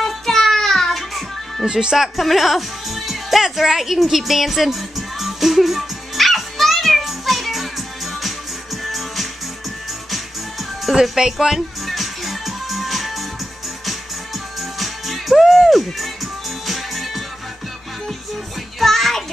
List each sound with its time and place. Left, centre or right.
0.0 s music: centre
1.7 s speech: centre
2.0 s music: centre
8.8 s music: centre
11.0 s speech: centre
11.8 s music: centre
14.8 s music: centre
15.3 s music: centre
16.6 s music: centre
18.8 s music: centre